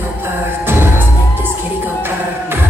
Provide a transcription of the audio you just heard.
Go purr. Make this kitty go purr.